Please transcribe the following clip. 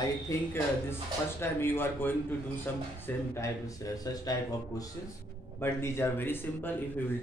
I think this first time you are going to do some same type, such type of questions, but these are very simple. If you will